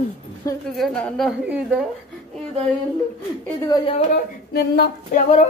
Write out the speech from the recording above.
ఇదిగో నాన్న, ఇదో ఇదో ఇల్లు, ఇదిగో ఎవరో నిన్న ఎవరో.